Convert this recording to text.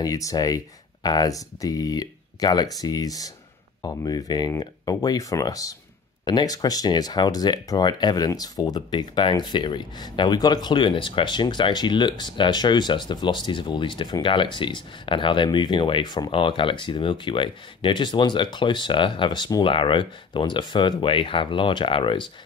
And you'd say, as the galaxies are moving away from us. The next question is, how does it provide evidence for the Big Bang Theory? Now, we've got a clue in this question because it actually shows us the velocities of all these different galaxies and how they're moving away from our galaxy, the Milky Way. Notice the ones that are closer have a smaller arrow, the ones that are further away have larger arrows.